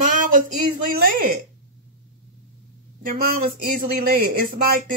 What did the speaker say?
Mind was easily led. Their mind was easily led. It's like